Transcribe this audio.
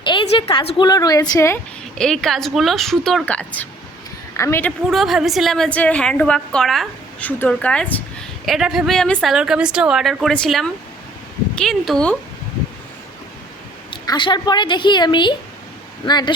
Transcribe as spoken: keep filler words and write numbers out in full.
এই যে কাজগুলো রয়েছে, এই কাজগুলো সুতোর কাজ। আমি এটা পুরো ভেবেছিলাম যে হ্যান্ডওয়ার্ক করা সুতোর কাজ, এটা ভেবেই আমি সালোয়ার কামিজটা অর্ডার করেছিলাম। কিন্তু আসার পরে দেখি আমি না, এটা।